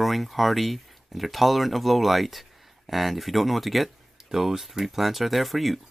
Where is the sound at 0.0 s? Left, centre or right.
Centre.